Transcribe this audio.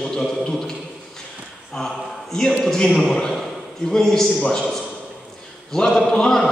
Депутата Дудки. А є подвійна мораль, і ви її всі бачите. Влада погана.